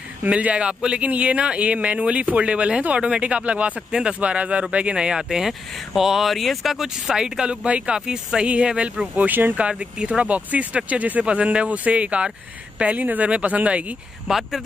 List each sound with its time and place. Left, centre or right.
0.3 s speech: right
9.1 s speech: right
9.7 s speech: right
14.2 s speech: centre